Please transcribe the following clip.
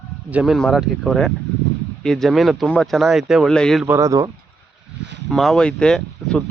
ಜಮೀನು ಮಾರಾಟಕ್ಕೆ ಇಕ್ಕವ್ರೆ. ಈ ಜಮೀನು ತುಂಬ ಚೆನ್ನಾಗೈತೆ, ಒಳ್ಳೆ ಈಲ್ಡ್ ಬರೋದು. ಮಾವು ಐತೆ ಸುತ್ತ.